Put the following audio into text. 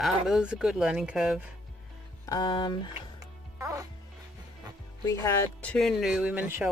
It was a good learning curve. We had two new WomenShall